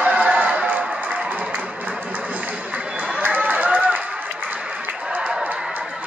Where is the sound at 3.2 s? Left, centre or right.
Right.